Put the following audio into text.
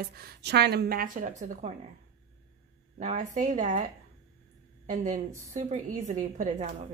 Trying to match it up to the corner. Now I say that and then super easily put it down over.